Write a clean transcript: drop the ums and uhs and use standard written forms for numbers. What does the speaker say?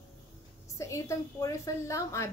So এই তো আমি পরে ফেললাম। I